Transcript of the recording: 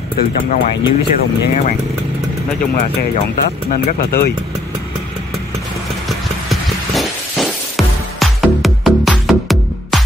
Từ trong ra ngoài như cái xe thùng vậy nha các bạn. Nói chung là xe dọn Tết nên rất là tươi.